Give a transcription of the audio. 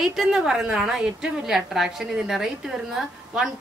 Rate എന്ന് പറയുന്നതാണ് ഏറ്റവും വലിയ അട്രാക്ഷൻ. ഇതിന്റെ റേറ്റ് വരുന്നത് 1.